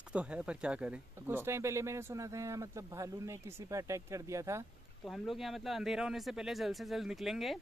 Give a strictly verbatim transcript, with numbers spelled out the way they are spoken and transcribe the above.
तो है, पर क्या करें। कुछ टाइम पहले मैंने सुना था यहाँ मतलब भालू ने किसी पर अटैक कर दिया था, तो हम लोग यहाँ मतलब अंधेरा होने से पहले जल्द से जल्द निकलेंगे।